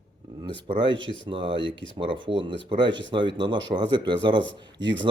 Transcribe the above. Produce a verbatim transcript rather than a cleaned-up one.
Не спираючись на якийсь марафон, не спираючись навіть на нашу газету. Я зараз їх знаю.